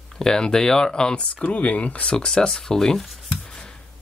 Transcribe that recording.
And they are unscrewing successfully.